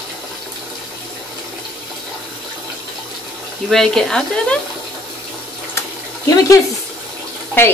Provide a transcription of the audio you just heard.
You ready to get out there? Give me kisses. Hey.